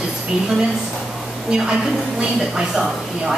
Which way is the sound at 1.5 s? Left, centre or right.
Centre.